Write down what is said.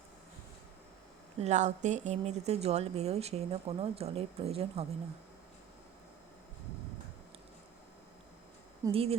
লাউতে এমনিতে তো জল বেরোয়, সেই জন্য কোনো জলের প্রয়োজন হবে না। দিয়ে।